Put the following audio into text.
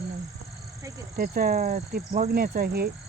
त्याचं ते बघण्याचं हे.